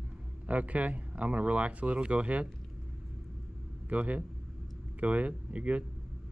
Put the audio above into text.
Okay, I'm gonna relax a little. Go ahead. Go ahead. Go ahead. You're good.